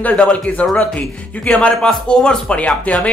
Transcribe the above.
Double की जरूरत थी, क्योंकि हमारे पास ओवर्स पर्याप्त थे। हमें।